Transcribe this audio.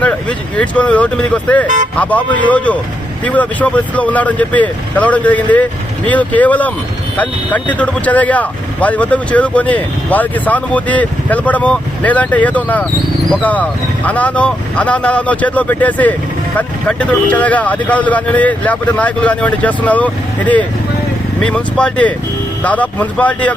ఈడ్చుకొని road మీదకి వస్తే ఆ బాబు ఈరోజు తీవ్ర విషమ పరిస్థితిలో ఉన్నాడని చెప్పి తెలవడం జరిగింది. మీరు కేవలం కంటి తుడుపు చర్యగా వారి వద్దకు చేరుకొని వారికి సానుభూతి తెలపడము, లేదంటే ఏదో ఒక అనానో చేతిలో పెట్టేసి కంటి తుడుపు చర్యగా అధికారులు కానివ్వండి, లేకపోతే నాయకులు కానివ్వండి చేస్తున్నారు. ఇది మీ మున్సిపాలిటీ దాదాపు మున్సిపాలిటీ.